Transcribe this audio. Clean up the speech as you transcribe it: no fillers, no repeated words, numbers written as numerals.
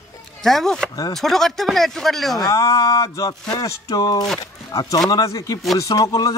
যাইবো ছোট কাটতে হবে না একটু কাটলে হবে? যথেষ্ট। আর চন্দন আজকে কি পরিশ্রম করলো।